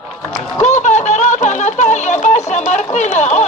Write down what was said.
Kuba, Dorota, Natalia, Basia, Martyna,